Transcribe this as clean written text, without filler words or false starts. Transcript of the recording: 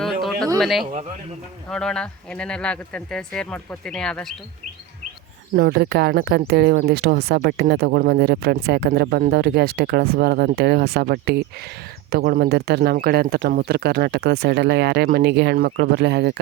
ತೋಟದ ಮನೆ ನೋಡೋಣ, ಏನೇನೆಲ್ಲ ಆಗುತ್ತೆ ಅಂತೇಳಿ ಶೇರ್ ಮಾಡ್ಕೋತೀನಿ ಆದಷ್ಟು. ನೋಡ್ರಿ, ಕಾರಣಕ್ಕಂತೇಳಿ ಒಂದಿಷ್ಟು ಹೊಸ ಬಟ್ಟೆನ ತೊಗೊಂಡು ಬಂದಿರಿ ಫ್ರೆಂಡ್ಸ್. ಯಾಕಂದರೆ ಬಂದವರಿಗೆ ಅಷ್ಟೇ ಕಳಿಸ್ಬಾರ್ದು ಅಂತೇಳಿ ಹೊಸ ಬಟ್ಟೆ ತೊಗೊಂಡು ಬಂದಿರ್ತಾರೆ. ನಮ್ಮ ಕಡೆ ಅಂತ ನಮ್ಮ ಉತ್ತರ ಕರ್ನಾಟಕದ ಸೈಡೆಲ್ಲ ಯಾರೇ ಮನೆಗೆ ಹೆಣ್ಮಕ್ಳು ಬರಲಿ ಹಾಗೆ.